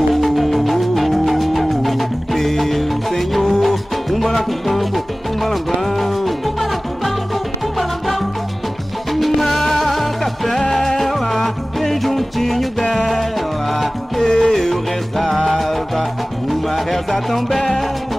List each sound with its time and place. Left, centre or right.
0.1 s music: centre
9.1 s music: centre
14.2 s music: left
14.5 s music: centre